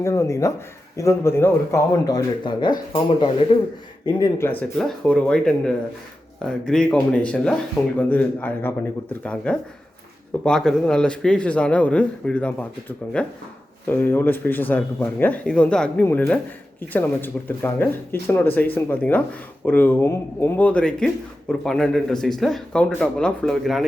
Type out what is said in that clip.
இங்கே வந்தீங்கன்னா இது வந்து பார்த்திங்கன்னா ஒரு காமன் டாய்லெட் தாங்க. காமன் டாய்லெட்டு இந்தியன் கிளாசெட்டில் ஒரு white and grey காம்பினேஷனில் உங்களுக்கு வந்து அழகாக பண்ணி கொடுத்துருக்காங்க. ஸோ பார்க்குறதுக்கு நல்ல ஸ்பேஷியஸான ஒரு வீடு தான் பார்த்துட்ருக்கோங்க. ஸோ எவ்வளோ ஸ்பேஷியஸாக இருக்குது பாருங்கள். இது வந்து அக்னி மூலையில் கிச்சன் அமைச்சு கொடுத்துருக்காங்க. கிச்சனோட சைஸ்ன்னு பார்த்தீங்கன்னா ஒரு 9.5க்கு ஒரு 12ன்ற சைஸில் கவுண்டர் டாப்பெல்லாம் ஃபுல்லாக கிரானைட்.